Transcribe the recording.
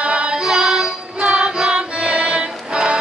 Mama.